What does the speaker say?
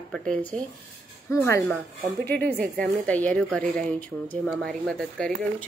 પટેલ છે. હું હાલમાં કોમ્પિટેટિવ એક્ઝામની તૈયારીઓ કરી રહી છું, જેમાં મારી મદદ કરી રહ્યું છે.